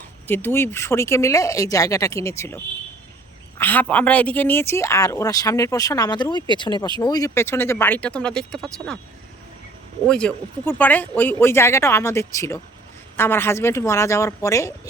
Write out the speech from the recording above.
যে দুই শরিকে মিলে এই জায়গাটা কিনেছিল। হাফ আমরা এদিকে নিয়েছি, আর ওরা সামনের পোর্শন, আমাদের ওই পেছনের পোর্শন। ওই যে পেছনে যে বাড়িটা তোমরা দেখতে পাচ্ছ না, ওই যে পুকুর পাড়ে, ওই জায়গাটাও আমাদের ছিল। আমার হাজব্যান্ড মারা যাওয়ার পরে।